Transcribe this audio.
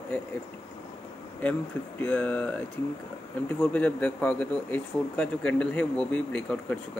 M50 I think MT4 पे जब देख पाओगे तो H4 का जो कैंडल है वो भी ब्रेकआउट कर चुका।